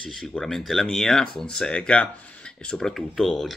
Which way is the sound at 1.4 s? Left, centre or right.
Left.